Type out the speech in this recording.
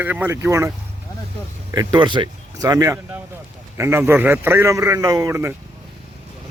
മലയ്ക്ക് പോണ്? 8 വർഷമായി. സാമിയ രണ്ടാമത്തെ വർഷം. എത്ര കിലോമീറ്റർ ഉണ്ടാവും ഇവിടുന്ന്?